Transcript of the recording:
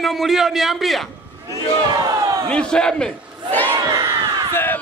Mlioniambia niseme.